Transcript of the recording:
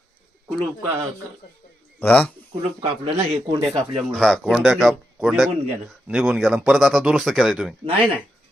कुलूप का? हा. कुलूप कापलं ना, हे कोंड्या कापल्यामुळे. हा, कोंड्या निघून गेलं. निघून गेला आणि परत आता दुरुस्त केलाय तुम्ही? नाही नाही.